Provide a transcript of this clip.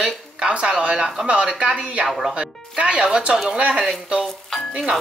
攪晒落去啦，咁啊，我哋加啲油落去。加油嘅作用咧係令到啲牛。